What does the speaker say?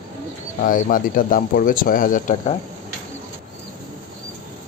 আর এই মাদিটার দাম পড়বে 6000 টাকা।